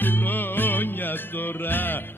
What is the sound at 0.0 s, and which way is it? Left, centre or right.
Music, left.